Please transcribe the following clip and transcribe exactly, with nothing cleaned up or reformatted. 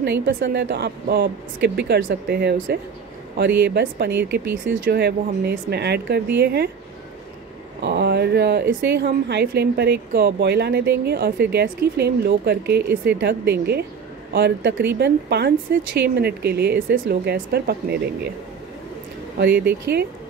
नहीं पसंद है तो आप स्किप भी कर सकते हैं उसे। और ये बस पनीर के पीसेस जो है वो हमने इसमें ऐड कर दिए हैं और इसे हम हाई फ्लेम पर एक बॉयल आने देंगे और फिर गैस की फ्लेम लो करके इसे ढक देंगे और तकरीबन पाँच से छः मिनट के लिए इसे स्लो गैस पर पकने देंगे। और ये देखिए।